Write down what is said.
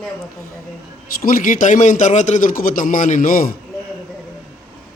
స్కూల్కి టైం అయిన తర్వాతనే దొరికిపోతుంది అమ్మా నిన్ను. లేదు డాడీ.